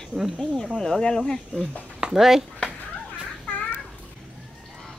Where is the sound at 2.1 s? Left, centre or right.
Centre.